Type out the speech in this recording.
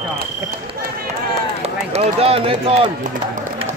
Well done, Anton.